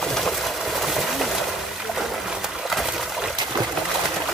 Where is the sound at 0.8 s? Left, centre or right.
Centre.